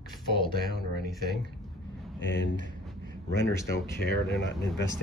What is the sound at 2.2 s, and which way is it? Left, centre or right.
Speech, left.